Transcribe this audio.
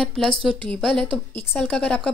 Plus जो table है, तो एक साल का अगर आपका।